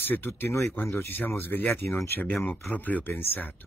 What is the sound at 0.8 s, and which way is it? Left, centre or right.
Speech, left.